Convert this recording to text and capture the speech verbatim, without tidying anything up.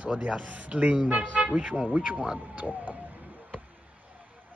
Or they are slaying us? Which one? Which one I go talk?